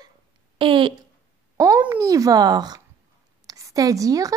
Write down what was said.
Est omnivore, c'est-à-dire.